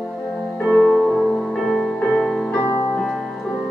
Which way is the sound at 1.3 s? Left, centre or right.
Centre.